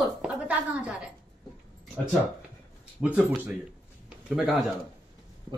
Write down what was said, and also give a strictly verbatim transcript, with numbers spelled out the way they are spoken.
और बता कहाँ जा रहा है? अच्छा, मुझसे पूछ रही है कि मैं कहाँ जा रहा हूँ।